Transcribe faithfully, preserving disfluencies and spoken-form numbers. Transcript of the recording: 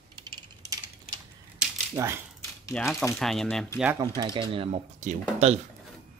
Rồi, giá công khai nha anh em, giá công khai cây này là một triệu tư.